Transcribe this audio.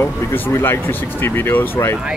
Because we like 360 videos, right?